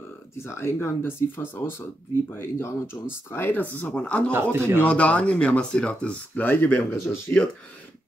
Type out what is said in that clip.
Dieser Eingang, das sieht fast aus wie bei Indiana Jones 3. Das ist aber ein anderer Ort in Jordanien. Wir haben erst gedacht, das ist das Gleiche. Wir haben recherchiert.